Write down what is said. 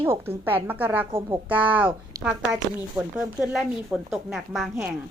6-8 มกราคม 69 ภาคใต้จะมีฝนเพิ่มขึ้นและมีฝนตกหนักบางแห่ง